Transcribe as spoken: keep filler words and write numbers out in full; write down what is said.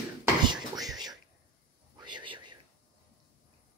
Ой-ой-ой-ой. Ой-ой-ой.